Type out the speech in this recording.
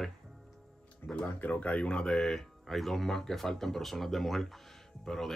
¿Verdad? Creo que hay dos más que faltan, pero son las de mujer. Pero de